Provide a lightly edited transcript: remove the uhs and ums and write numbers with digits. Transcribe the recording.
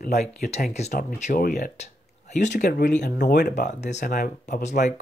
Like your tank is not mature yet. I used to get really annoyed about this, and I was like,